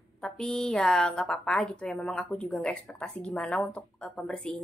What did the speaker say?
Tapi ya nggak apa-apa gitu ya, memang aku juga nggak ekspektasi gimana untuk pembersih ini.